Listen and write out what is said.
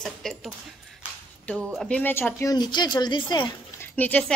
सकते। तो अभी मैं चाहती हूँ नीचे जल्दी से, नीचे से।